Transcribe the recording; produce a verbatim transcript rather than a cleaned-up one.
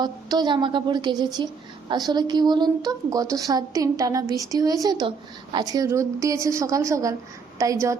যত জামা কাপড় কেচেছি। আসলে কি বলুন তো, গত সাত দিন টানা বৃষ্টি হয়েছে তো, আজকে রোদ দিয়েছে সকাল সকাল, তাই যত।